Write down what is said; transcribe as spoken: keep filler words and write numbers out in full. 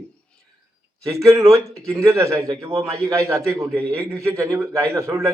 शेतकरी रोज चिंतेत असायचा की बाबा, माझी गाय जाते कुठे? एक दिवशी त्यांनी गायीला सोडलं.